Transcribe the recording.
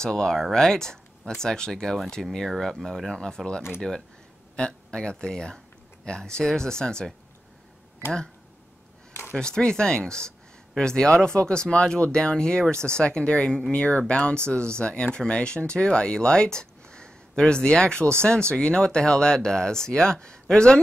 SLR, right? Let's actually go into mirror up mode. I don't know if it'll let me do it. I got the, yeah, see, there's the sensor. Yeah? There's three things. There's the autofocus module down here, which the secondary mirror bounces information to, i.e. light. There's the actual sensor. You know what the hell that does, yeah? There's a